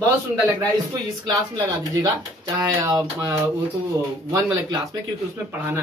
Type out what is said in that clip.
बहुत सुंदर लग रहा है। इसको इस क्लास में लगा दीजिएगा, चाहे वो तो 1 वाले क्लास में, क्योंकि उसमें पढ़ाना।